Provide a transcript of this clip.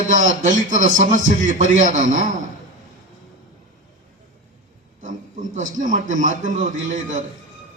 ದಲಿತರ ಸಮಸ್ಯೆಗೆ ಪರಿಹಾರನ? ಒಂದು ಪ್ರಶ್ನೆ ಮಾಡ್ತೀನಿ, ಮಾಧ್ಯಮದವರು ಇಲ್ಲೇ ಇದ್ದಾರೆ.